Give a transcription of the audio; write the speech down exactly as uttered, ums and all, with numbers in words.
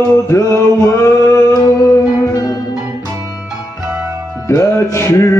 The world that you.